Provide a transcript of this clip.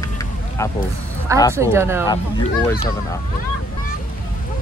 Apple. I actually don't know. Apple. You always have an apple.